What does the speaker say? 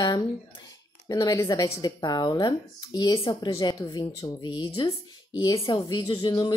Meu nome é Elizabeth de Paula e esse é o projeto 21 Vídeos e esse é o vídeo de número